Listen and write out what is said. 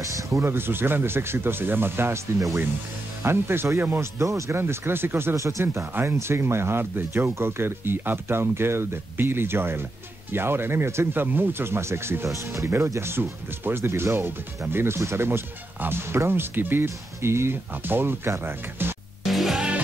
Uno de sus grandes éxitos se llama Dust in the Wind. Antes oíamos dos grandes clásicos de los 80, Unchain My Heart de Joe Cocker y Uptown Girl de Billy Joel. Y ahora en M80 muchos más éxitos. Primero Yazoo, después The Beloved. También escucharemos a Bronski Beat y a Paul Carrack.